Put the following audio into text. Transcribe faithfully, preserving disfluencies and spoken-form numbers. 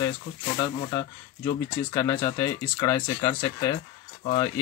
है इसको छोटा मोटा जो भी चीज़ करना चाहते हैं इस कढ़ाई से कर सकते हैं। और।